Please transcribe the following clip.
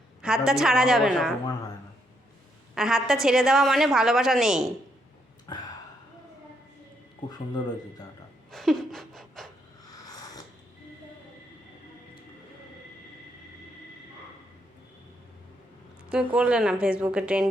হাতটা ছাড়া যাবে না। প্রমাণ হয় না। আর হাতটা ছেড়ে দেওয়া মানে ভালোবাসা নেই। খুব সুন্দর হয়েছে চাটা। তুমি করলে না ফেসবুকে ট্রেন্ড।